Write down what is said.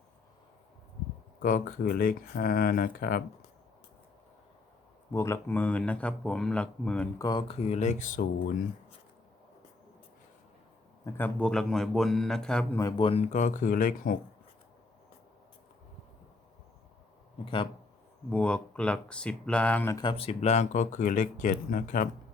ก็คือเลข 5 นะครับ บวกหลักหมื่นนะครับผมหลักหมื่นก็คือเลข 0นะครับบวกหลักหน่วยบนนะครับ หน่วยบนก็คือเลข 6นะครับ บวกหลัก 10 ล่างนะครับ 10 ล่างก็คือเลข 7 นะครับ